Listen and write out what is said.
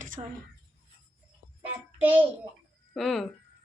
தப்பே இல்லை. ம்.